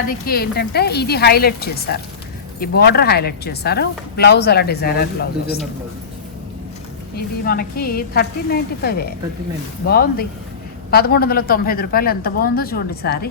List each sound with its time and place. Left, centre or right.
0.3 s speech: left
7.2 s speech: left